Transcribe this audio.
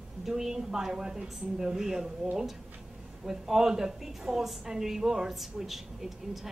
Doing bioethics in the real world, with all the pitfalls and rewards which it entails.